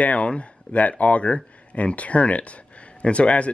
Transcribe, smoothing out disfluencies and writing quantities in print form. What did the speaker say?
Down that auger and turn it. And so as it